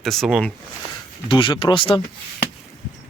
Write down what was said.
Салон дуже просто.